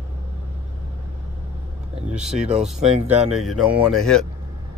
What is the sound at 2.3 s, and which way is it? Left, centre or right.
Speech, right.